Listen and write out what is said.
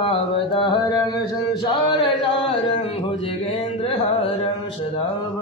अवतारं संसारसारं भुजगेन्द्रहारं सदा।